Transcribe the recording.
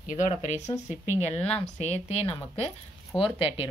இதோட ப்ரைஸும் ஷிப்பிங் எல்லாம் சேர்த்தே நமக்கு 430.